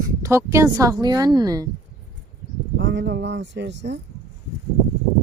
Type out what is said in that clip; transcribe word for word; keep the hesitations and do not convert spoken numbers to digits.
Tokken saklıyor anne. Bana Allah'ını seversen.